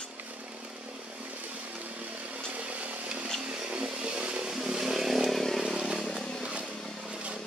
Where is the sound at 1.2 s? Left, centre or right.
Right.